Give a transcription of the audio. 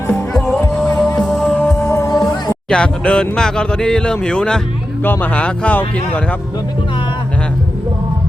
อยากเดินมากก็ตอนนี้เริ่มหิวนะ ก็มาหาข้าวกินก่อนนะครับ เดือนมิถุนา นะฮะ